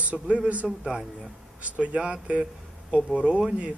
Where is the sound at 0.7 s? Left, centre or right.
Right.